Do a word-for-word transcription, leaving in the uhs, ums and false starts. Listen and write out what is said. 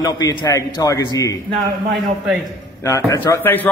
Not be a tag Tigers year. No, it may not be. No, that's all right. Thanks,